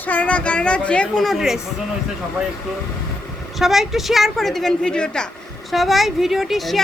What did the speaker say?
সারারা, গারারা, যে কোনো ড্রেস। সবাই একটু শেয়ার করে দিবেন ভিডিওটা, সবাই ভিডিওটি শেয়ার।